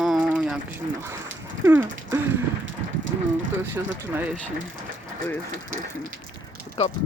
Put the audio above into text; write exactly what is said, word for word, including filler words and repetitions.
O, jak zimno. No, to już się zaczyna jesień. To jest już jesień. Kop.